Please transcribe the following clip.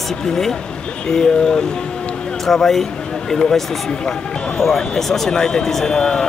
Discipliné et travailler et le reste suivra. All right, Essence United is